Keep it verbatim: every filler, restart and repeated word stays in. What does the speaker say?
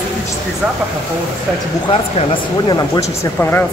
Запахов. А вот, кстати, бухарская, она сегодня нам больше всех понравилась.